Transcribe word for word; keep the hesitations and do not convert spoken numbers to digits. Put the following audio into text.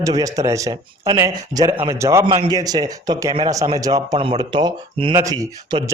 જ વ્યસ્ત રહે છે અને જ્યારે અમે જવાબ માંગીએ છીએ તો કેમેરા સામે જવાબ પણ મળતો નથી. તો.